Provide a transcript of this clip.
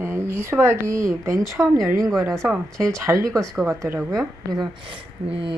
이 수박이 맨 처음 열린 거라서 제일 잘 익었을 것 같더라고요. 그래서.